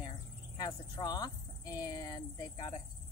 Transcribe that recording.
Has a trough, and they've got a